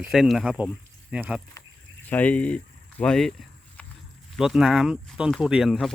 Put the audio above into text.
เส้นนะครับผมเนี่ยครับ ใช้ ไว้ รดน้ำต้นทุเรียนครับ